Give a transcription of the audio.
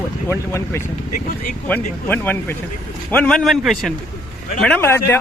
One question. One question. One question. Madam.